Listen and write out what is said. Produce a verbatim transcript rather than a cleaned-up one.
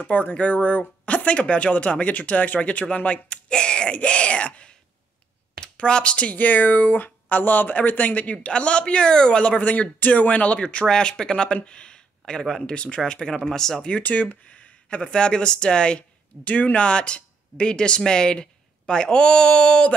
Parking Guru. I think about you all the time. I get your text or I get your, I'm like, yeah, yeah. Props to you. I love everything that you, I love you. I love everything you're doing. I love your trash picking up, and I gotta go out and do some trash picking up on myself. YouTube, have a fabulous day. Do not be dismayed by all the